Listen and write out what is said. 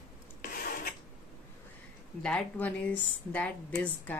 That one is that this guy.